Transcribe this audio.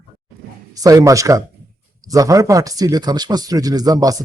Sayın Başkan, Zafer Partisi ile tanışma sürecinizden bahsedebilir.